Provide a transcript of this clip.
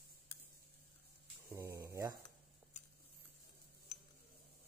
Nih ya.